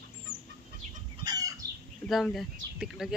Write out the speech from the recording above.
जाऊन द्या तिकडं.